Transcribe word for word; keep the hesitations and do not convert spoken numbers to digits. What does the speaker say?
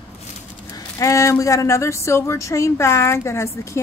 And we got another silver train bag that has the